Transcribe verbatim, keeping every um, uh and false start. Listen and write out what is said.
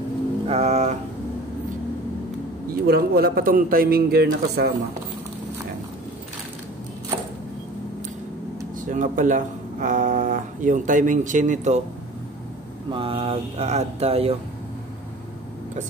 Uh, wala, wala pa tong timing gear na kasama. Ayan. So nga pala, uh, yung timing chain nito, mag-a-add tayo. Kasi